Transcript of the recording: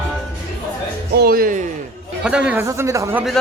예. 화장실 잘 썼습니다. 감사합니다.